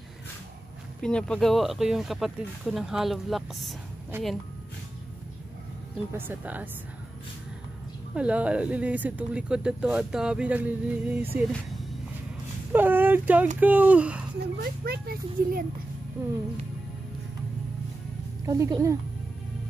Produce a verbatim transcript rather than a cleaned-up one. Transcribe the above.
Pinapagawa ko yung kapatid ko ng hollow blocks. Ayan. Dun pa sa taas. Hala, naglilisin itong likod na to. Ang dami naglilisin. Parang jungle. Nag-work na si Jillian. Mm. Kaligo na.